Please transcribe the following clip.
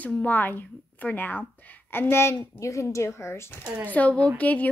Mine for now. And then you can do hers. So we'll give you.